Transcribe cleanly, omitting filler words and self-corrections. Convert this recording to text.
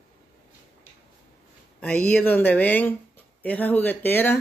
Ahí es donde ven esa juguetera.